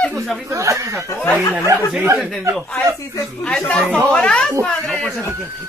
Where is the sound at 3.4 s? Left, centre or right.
Centre.